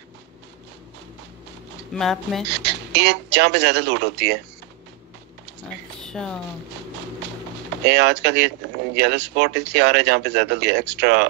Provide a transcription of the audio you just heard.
Map में? ये जहाँ पे ज्यादा लूट होती है। अच्छा। ये आजकल ये येलो स्पॉट इसलिए आ रहा है जहाँ पे ज्यादा एक्स्ट्रा।